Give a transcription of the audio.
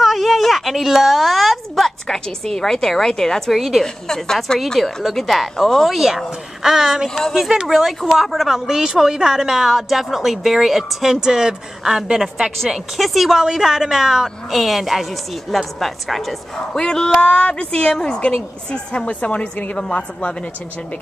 Yeah, yeah. And he loves butt scratchy. See, right there, right there. That's where you do it. He says, that's where you do it. Look at that. Oh, yeah. He's been really cooperative on leash while we've had him out. Definitely very attentive, been affectionate and kissy while we've had him out. And as you see, loves butt scratches. We would love to see him who's going to see him with someone who's going to give him lots of love and attention.